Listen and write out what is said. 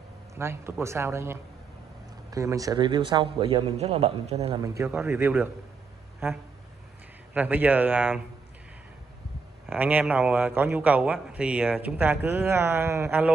Đây, Turbosound đây nha. Thì mình sẽ review sau, bây giờ mình rất là bận cho nên là mình chưa có review được ha. Rồi bây giờ anh em nào có nhu cầu á thì chúng ta cứ alo.